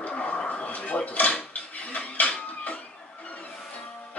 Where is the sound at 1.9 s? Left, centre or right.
Left.